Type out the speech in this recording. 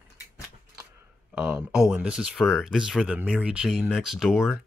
Oh, and this is for the Mary Jane next door.